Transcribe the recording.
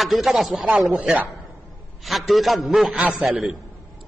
Xaqiiqadaas waxbaa lagu xidhaa, xaqiiqa noocaasaa la leeyahy.